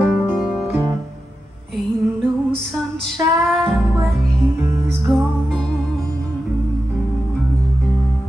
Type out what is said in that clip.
Ain't no sunshine when he's gone.